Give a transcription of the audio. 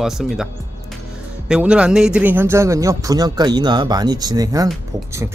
같습니다. 네, 오늘 안내해드린 현장은요, 분양가 인하 많이 진행한 복층.